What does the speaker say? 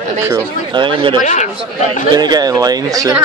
Amazing. Cool. I think I'm gonna get in line soon.